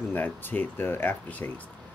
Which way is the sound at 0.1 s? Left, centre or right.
Left.